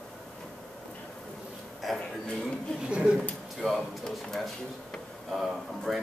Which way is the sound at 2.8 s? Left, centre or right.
Centre.